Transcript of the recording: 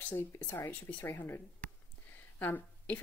Actually, sorry, it should be 300. If